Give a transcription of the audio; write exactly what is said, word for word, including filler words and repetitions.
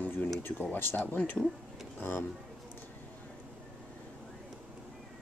You need to go watch that one too. Um.